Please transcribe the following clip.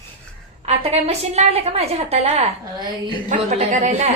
आता काय मशीन लावलं का माझ्या हाताला पटपट करायला?